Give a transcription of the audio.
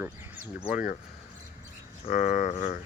இங்கே பாருங்கள்.